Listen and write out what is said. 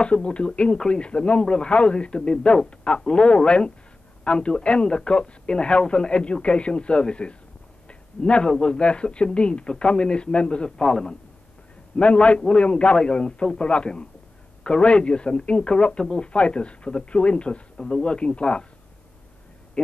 Possible to increase the number of houses to be built at low rents and to end the cuts in health and education services. Never was there such a need for communist members of parliament. Men like William Gallagher and Phil Piratin, courageous and incorruptible fighters for the true interests of the working class.